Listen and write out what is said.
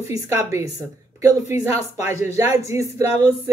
Fiz cabeça, porque eu não fiz raspagem, eu já disse pra você.